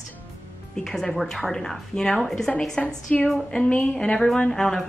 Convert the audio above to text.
Because I've worked hard enough, you know? Does that make sense to you and me and everyone? I don't know if